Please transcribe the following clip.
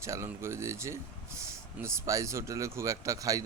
চালান করে দিয়েছি। স্পাইস হোটেলে খুব একটা খাই।